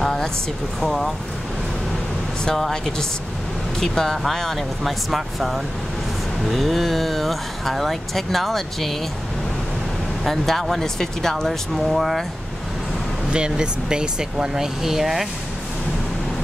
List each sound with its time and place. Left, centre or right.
0.0 s a sound: centre
0.7 s speech: centre
2.4 s speech: centre
10.2 s speech: centre
11.7 s speech: centre
13.3 s speech: centre